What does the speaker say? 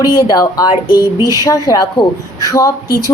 দাও আর এই বিশ্বাস রাখো সব কিছু।